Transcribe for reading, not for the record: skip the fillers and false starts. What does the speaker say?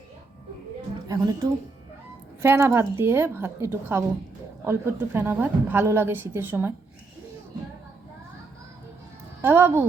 এখন একটু ফেনা ভাত দিয়ে ভাত একটু খাবো, অল্প একটু ফেনা ভাত ভালো লাগে শীতের সময়। হ্যাঁ বাবু।